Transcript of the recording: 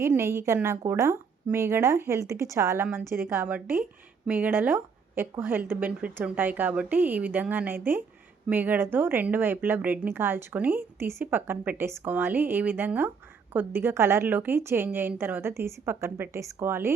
నెయ్యి కన్నా కూడా మీగడ హెల్త్కి చాలా మంచిది కాబట్టి మీగడలో ఎక్కువ హెల్త్ బెనిఫిట్స్ ఉంటాయి కాబట్టి ఈ విధంగానైతే మీగడతో రెండు వైపులా బ్రెడ్ని కాల్చుకొని తీసి పక్కన పెట్టేసుకోవాలి. ఈ విధంగా కొద్దిగా కలర్లోకి చేంజ్ అయిన తర్వాత తీసి పక్కన పెట్టేసుకోవాలి.